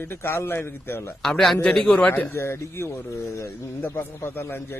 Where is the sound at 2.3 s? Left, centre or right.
Left.